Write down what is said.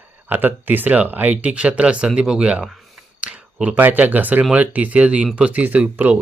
आता तिसरं, IT क्षेत्रात संधी बघूया. रुपयाच्या घसरणीमुळे TCS, Infosys, Wipro.